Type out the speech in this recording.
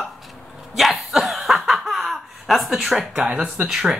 Yes! That's the trick, guys. That's the trick.